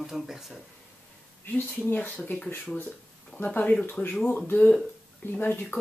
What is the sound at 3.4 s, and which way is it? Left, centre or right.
Speech, left.